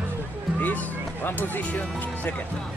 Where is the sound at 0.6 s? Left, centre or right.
Left.